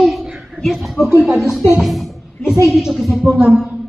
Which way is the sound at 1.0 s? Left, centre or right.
Left.